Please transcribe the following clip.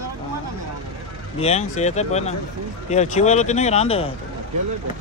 Bien, sí, esta es buena. Y el chivo ya lo tiene grande, ¿verdad?